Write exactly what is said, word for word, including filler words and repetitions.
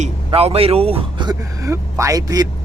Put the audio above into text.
เราไม่รู้ ไปผิด